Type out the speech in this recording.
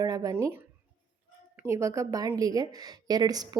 ಬನ್ನಿ. ಇವಾಗ ಬಾಣಲಿಗೆ 2 ಸ್ಪೂನ್.